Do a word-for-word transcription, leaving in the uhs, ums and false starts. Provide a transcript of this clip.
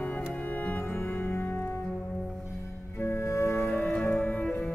(no speech)